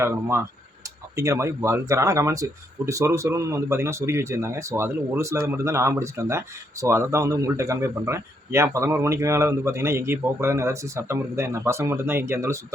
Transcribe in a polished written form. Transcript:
ஆகணுமா அப்படிங்கிற மாதிரி வல்கரான கமெண்ட்ஸ் விட்டு சொரு சொருன்னு வந்து பார்த்தீங்கன்னா சொருகி வச்சிருந்தாங்க. ஸோ அதில் ஒரு சிலதை மட்டும் தான் நான் படிச்சுட்டு வந்தேன். ஸோ அதை தான் வந்து உங்கள்கிட்ட கன்வே பண்ணுறேன். ஏன் 11 மணிக்கு மேலே வந்து பார்த்தீங்கன்னா எங்கேயும் போகக்கூடாதுன்னு ஏதாச்சும் சட்டம் இருக்குதா என்ன? பசங்க மட்டும்தான் எங்கே இருந்தாலும் சுத்த.